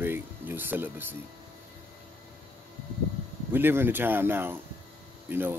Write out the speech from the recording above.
Your celibacy. We live in a time now, you know,